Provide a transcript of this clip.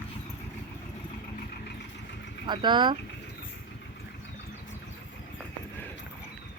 Ada.